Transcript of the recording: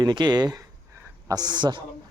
దీనికి అస్సలు.